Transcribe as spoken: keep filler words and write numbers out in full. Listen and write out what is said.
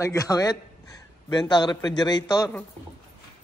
Ang gamit. Benta ang refrigerator.